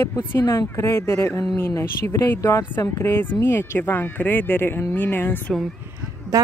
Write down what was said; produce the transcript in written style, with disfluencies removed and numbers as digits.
Puțină încredere în mine și vrei doar să-mi creezi mie ceva încredere în mine însumi. Dar